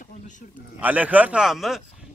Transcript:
Alakar, tamam mı?